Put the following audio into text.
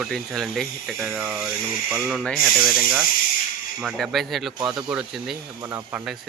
కొట్టించాలండి. ఇక్కడ 2-3 పనులు ఉన్నాయి. అదేవిధంగా మా 70 సెంట్ల కోత కూడా వచ్చింది. మన పండగ.